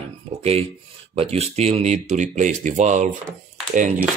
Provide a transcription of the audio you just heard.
Okay, but you still need to replace the valve, and you